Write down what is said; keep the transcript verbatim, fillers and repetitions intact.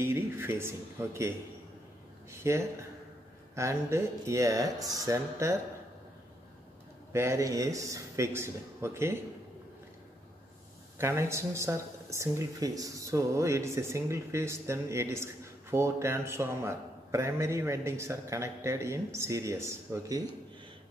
Degree facing. Okay, here and a center bearing is fixed. Okay, connections are single phase, so it is a single phase, then it is four transformer. Primary windings are connected in series. Okay.